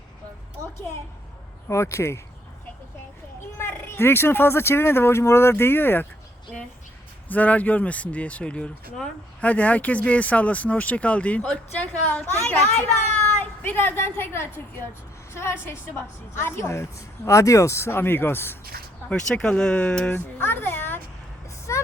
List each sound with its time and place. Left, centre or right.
1.6 s speech: left
3.6 s speech: left
7.3 s speech: left
13.4 s a sound: left
13.7 s a woman's voice: left
19.1 s speech: centre
20.1 s a sound: left
21.7 s vehicle: left